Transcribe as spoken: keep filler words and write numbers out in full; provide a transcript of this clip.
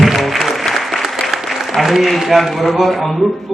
आणि त्याचबरोबर अमृत.